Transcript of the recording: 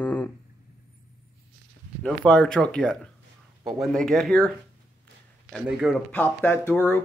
No fire truck yet. But when they get here and they go to pop that door open,